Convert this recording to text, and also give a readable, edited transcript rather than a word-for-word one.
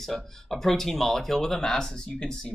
A protein molecule with a mass, as you can see.